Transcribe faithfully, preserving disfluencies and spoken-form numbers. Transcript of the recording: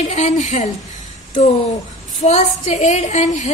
And health. तो first aid and.